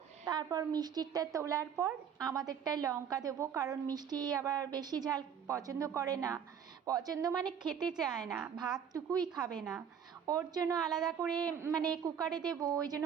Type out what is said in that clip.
তারপর মিষ্টিরটা তোলার পর আমাদেরটায় লঙ্কা দেবো, কারণ মিষ্টি আবার বেশি ঝাল পছন্দ করে না, পছন্দ মানে খেতে চায় না, ভাতটুকুই খাবে না। ওর জন্য আলাদা করে মানে কুকারে দেবো, ওই জন্য।